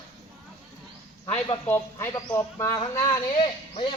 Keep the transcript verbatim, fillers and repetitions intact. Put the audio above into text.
ให้ประกบให้ประกบมาข้างหน้านี้ไม่ใช่